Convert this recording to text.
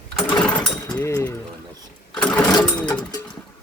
Ok.